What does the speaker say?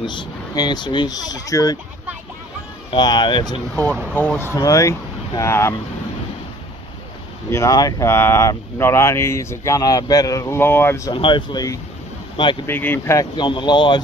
Cancer Institute. It's an important cause to me. Not only is it going to better the lives and hopefully make a big impact on the lives.